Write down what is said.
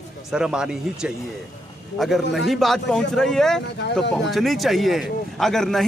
शर्म आनी ही चाहिए। अगर नहीं बात पहुंच रही है तो पहुंचनी चाहिए, अगर नहीं।